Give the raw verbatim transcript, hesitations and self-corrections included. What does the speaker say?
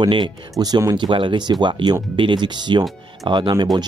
Konnen ou se yon moun ki pral resevwa yon benediksyon nan men Bondye.